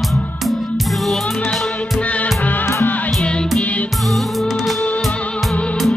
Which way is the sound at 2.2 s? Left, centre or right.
Left.